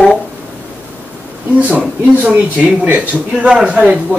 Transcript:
인성이 재인불에 일간을 사이에 두고.